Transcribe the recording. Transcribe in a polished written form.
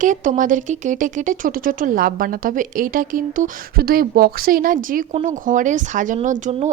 তোমাদেরকে কেটে কেটে ছোট ছোট লাভ বানাতে হবে। এইটা কিন্তু শুধু এই বক্সেই না, যে কোনো ঘরে সাজানোর জন্য।